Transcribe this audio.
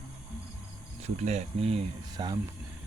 ชุดแรกนี่สาม